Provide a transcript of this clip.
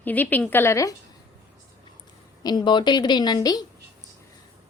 ఇది pink colour and bottle green అండి.